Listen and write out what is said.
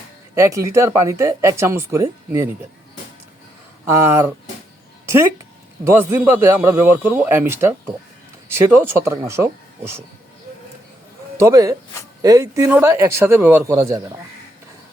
1 litre পানিতে 1 চামচ করে নিয়ে নেবেন। আর ঠিক 10 দিন বাদে আমরা ব্যবহার করব অ্যামিস্টার টপ, সেটাও ছত্রাকনাশক ওষুধ। তবে এই তিনোটা একসাথে ব্যবহার করা যাবে না।